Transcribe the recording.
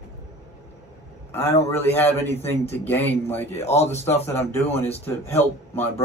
I don't really have anything to gain. Like, all the stuff that I'm doing is to help my